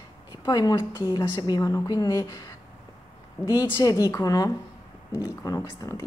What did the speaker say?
E poi molti la seguivano, quindi dicono questa notizia.